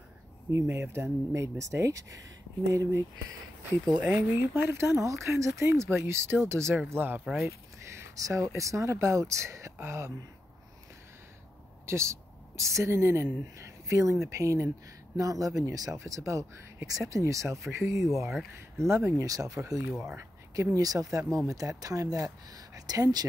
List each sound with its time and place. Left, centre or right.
0.5 s speech: right
1.3 s speech: right
2.9 s speech: right
6.9 s speech: right
7.4 s speech: right
11.8 s a sound: right
12.9 s speech: right
15.1 s speech: right
16.1 s speech: right
19.2 s speech: right
19.8 s speech: right
20.2 s speech: right